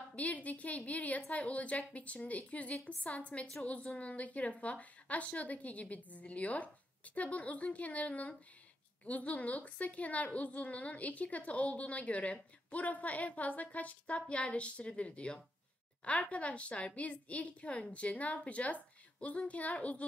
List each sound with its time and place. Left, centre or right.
0.1 s a woman's voice: left